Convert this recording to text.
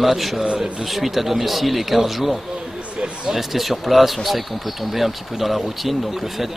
Match de suite à domicile et 15 jours. Rester sur place, on sait qu'on peut tomber un petit peu dans la routine, donc le fait